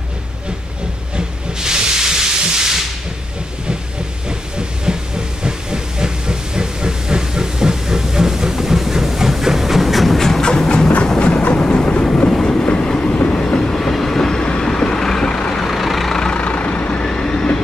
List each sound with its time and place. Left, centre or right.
1.1 s steam: centre
4.3 s hiss: centre
11.1 s train: left
13.7 s train: centre
14.6 s vehicle: centre
15.5 s vehicle: centre
16.2 s vehicle: left
16.4 s vehicle: left
17.0 s train: left